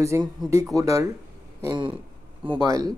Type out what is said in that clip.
Using Dcoder in mobile.